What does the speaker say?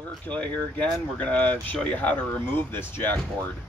Herculite here again. We're gonna show you how to remove this jackboard.